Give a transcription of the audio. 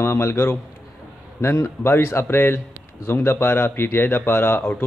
زما ملګرو، نن 22 اپریل زموږ دپاره، PTI دپاره او.